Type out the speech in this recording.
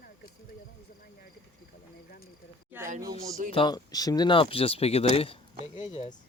Arkasında yana uzanan yerde piknik alan Evren Bey tarafından gelme umuduyla. Tamam, şimdi ne yapacağız peki dayı? Bekleyeceğiz.